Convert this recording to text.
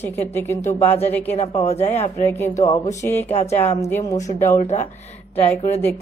সেক্ষেত্রে কিন্তু বাজারে কেনা পাওয়া যায়। আপনারা কিন্তু অবশ্যই এই কাঁচা আম দিয়ে মসুর ডাউলটা ট্রাই করে দেখতে।